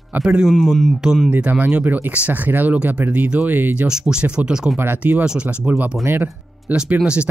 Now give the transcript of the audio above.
Ha perdido un montón de tamaño, pero exagerado lo que ha perdido. Ya os puse fotos comparativas, os las vuelvo a poner. Las piernas están